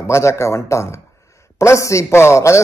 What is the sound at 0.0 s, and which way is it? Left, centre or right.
Speech, left.